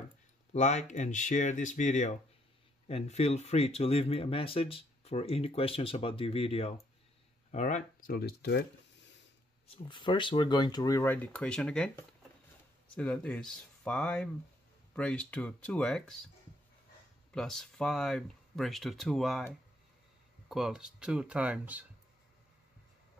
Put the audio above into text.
Like and share this video, and feel free to leave me a message for any questions about the video. Alright, so let's do it. So first we're going to rewrite the equation again. So that is 5 raised to 2x plus 5 raised to 2y equals 2 times